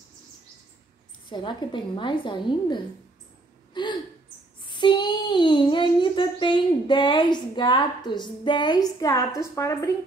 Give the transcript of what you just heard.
Será que tem mais ainda? Sim, a Anitta tem 10 gatos, 10 gatos para brincar.